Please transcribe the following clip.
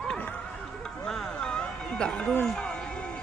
দারুণ।